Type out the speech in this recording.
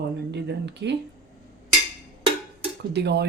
కావాలండి. దానికి కొద్దిగా ఆయిల్.